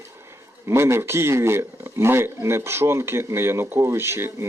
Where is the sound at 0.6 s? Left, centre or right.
Right.